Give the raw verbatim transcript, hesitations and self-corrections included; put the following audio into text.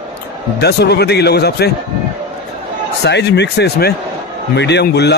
दस रुपये प्रति किलो के हिसाब से। साइज मिक्स है इसमें, मीडियम गुल्ला।